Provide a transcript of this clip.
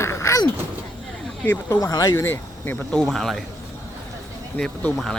นี่ประตูมหาลัยอยู่นี่นี่ประตูมหาลัย นี่ประตูมหาลัย